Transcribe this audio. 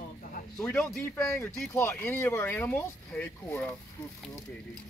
So we don't defang or declaw any of our animals. Hey, Cora, good girl, baby.